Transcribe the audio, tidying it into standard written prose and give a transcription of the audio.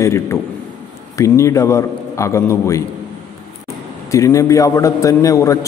നേരിട്ടു. പിന്നീടവർ അകന്നുപോയി. തിരുനബി അവിടെ തന്നെ ഉറച്ചു.